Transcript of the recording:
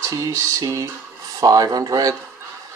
TC500.